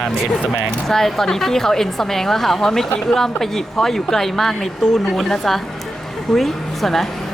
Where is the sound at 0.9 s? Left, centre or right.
Centre.